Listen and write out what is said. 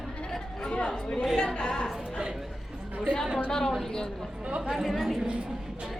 ఒడియాలు ఉండరు. రండి రండి.